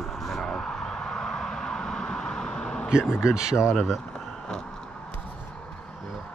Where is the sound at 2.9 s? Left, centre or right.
Centre.